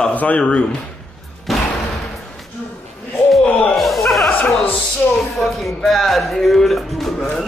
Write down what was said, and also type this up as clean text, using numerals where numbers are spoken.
It's not your room. Oh, that smells so fucking bad, dude.